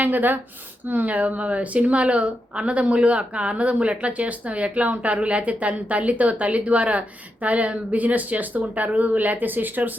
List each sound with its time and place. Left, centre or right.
0.0 s a woman's voice: right